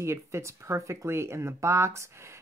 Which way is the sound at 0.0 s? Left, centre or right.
Right.